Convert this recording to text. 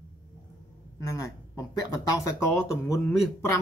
ហ្នឹងហើយ បំពាក់បន្តោងខ្សែកទម្ងន់មាស។